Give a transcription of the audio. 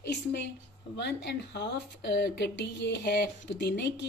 इसमें 1.5 गड्डी ये है पुदीने की।